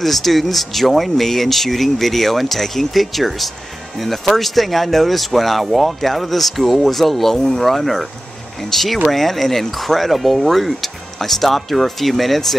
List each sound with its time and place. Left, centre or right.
0.0 s speech: centre